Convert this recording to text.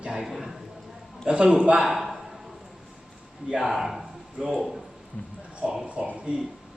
ใจมาก แล้วสรุปว่า อย่าโลภ ของที่